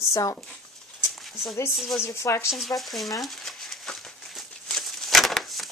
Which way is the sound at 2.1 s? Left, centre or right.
Left.